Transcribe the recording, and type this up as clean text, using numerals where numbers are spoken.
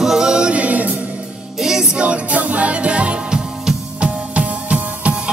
It's gonna come right back.